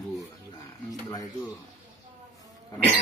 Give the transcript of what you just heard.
Nah, setelah itu karena.